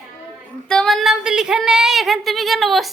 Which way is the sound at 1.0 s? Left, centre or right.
Centre.